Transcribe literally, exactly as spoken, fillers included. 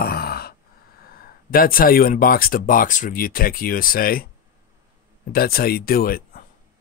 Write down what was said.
That's how you unbox the box, Review Tech U S A. That's how you do it.